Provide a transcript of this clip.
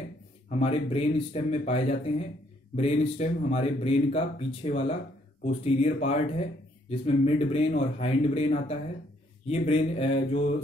हमारे brain stem में पाए जाते हैं। ब्रेन स्टेम हमारे ब्रेन का पीछे वाला पोस्टीरियर पार्ट है, जिसमें मिड ब्रेन और हाइंड ब्रेन आता है। ये ब्रेन जो